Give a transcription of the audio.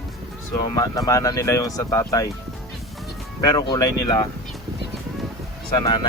So namana nila yung sa tatay. Pero kulay nila sa nanay.